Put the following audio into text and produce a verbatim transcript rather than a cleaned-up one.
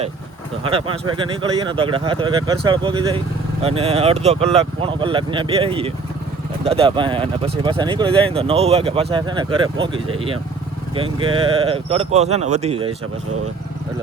તો સાડા પાંચ વાગે નીકળીએ ને તો આપણે સાત વાગે કરસાળ પહોંચી જાય અને અડધો કલાક પોણો કલાક ત્યાં બેસીએ દાદા પાસે, અને પછી પાછા નીકળી જાય ને તો નવ વાગે પાછા છે ને ઘરે પહોંચી જાય એમ, કેમ કે તડકો છે ને વધી જાય છે પાછો હવે. એટલે.